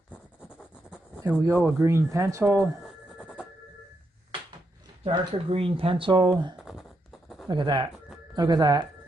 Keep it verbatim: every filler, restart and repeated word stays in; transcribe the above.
There we go, a green pencil. Darker green pencil. Look at that. Look at that.